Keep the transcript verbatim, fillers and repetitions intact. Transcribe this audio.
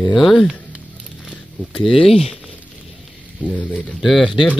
Ja. Oké. Nou weer de deur dicht.